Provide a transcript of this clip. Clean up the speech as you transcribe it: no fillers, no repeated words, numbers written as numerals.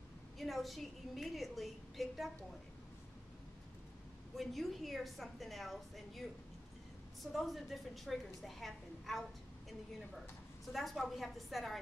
You know, she immediately picked up on it. When you hear something else and you, so those are different triggers that happen out in the universe. So that's why we have to set our